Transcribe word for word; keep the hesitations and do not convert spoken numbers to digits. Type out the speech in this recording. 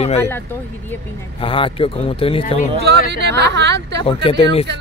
A las dos y diez vine aquí. Ajá, ¿cómo te viniste vos? Yo vine más antes. ¿Con quién te viniste?